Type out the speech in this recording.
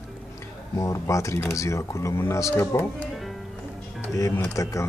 More ባትሪ በዚህ በኩል ነው የምናስገባው። ይህ የምንጠቀም።